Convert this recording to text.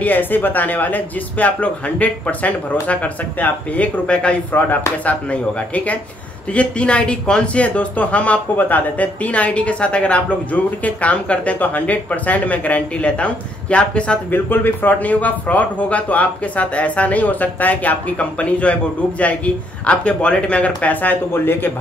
ऐसे ही बताने वाले हैं जिस पे आप लोग 100% भरोसा कर सकते हैं, आप पे एक रुपए का भी फ्रॉड आपके साथ नहीं होगा, ठीक है। तो ये तीन आईडी कौन सी है दोस्तों, हम आपको बता देते हैं। तीन आईडी के साथ अगर आप लोग जुड़ के काम करते हैं तो 100% मैं गारंटी लेता हूं कि आपके साथ बिल्कुल भी फ्रॉड नहीं होगा। फ्रॉड होगा तो आपके साथ ऐसा नहीं हो सकता है कि आपकी कंपनी जो है वो डूब जाएगी, आपके वॉलेट में अगर पैसा है तो वो लेके।